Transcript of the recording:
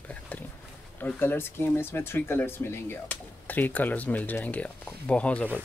बेहतरीन। और colour scheme इसमें 3 कलर्स मिलेंगे आपको। 3 कलर्स मिल जाएंगे आपको, बहुत ज़बरदस्त।